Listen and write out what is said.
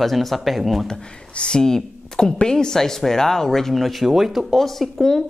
Fazendo essa pergunta, se compensa esperar o Redmi Note 8 ou se compra.